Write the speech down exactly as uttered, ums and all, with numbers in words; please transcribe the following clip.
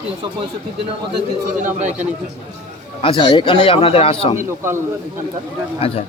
তিনশো পঁয়ষট্টি দিনের মধ্যে তিনশো দিন আমরা এখানেই থাকি। আচ্ছা, এখানেই আপনাদের আশ্রম? আমি লোকাল এখানকার। আচ্ছা।